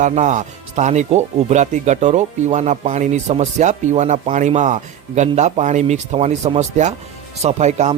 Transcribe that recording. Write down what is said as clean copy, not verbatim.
વિસ્તારના સ્થાનિકો ઉભરાતી ગટરો, પીવાના પાણીની સમસ્યા, પીવાના પાણીમાં ગંદા પાણી મિક્સ થવાની સમસ્યા, સફાઈ કામ.